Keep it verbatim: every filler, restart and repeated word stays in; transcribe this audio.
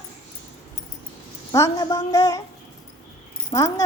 வாங்க வாங்க வாங்க.